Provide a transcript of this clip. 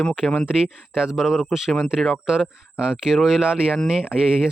मुख्यमंत्री, त्याचबरोबर कृषीमंत्री डॉक्टर किरोडीलाल यांनी हे.